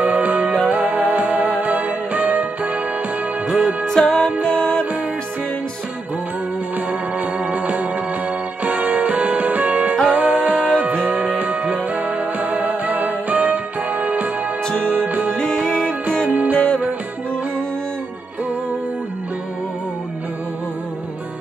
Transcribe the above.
Alive. Good time never seems to go. I've been inclined to believe they never would. Oh, no, no.